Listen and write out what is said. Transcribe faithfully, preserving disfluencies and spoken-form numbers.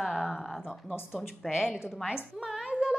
nosso tom de pele e tudo mais, mas ela